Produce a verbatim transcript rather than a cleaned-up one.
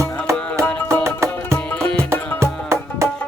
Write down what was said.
আমার কত চেনা।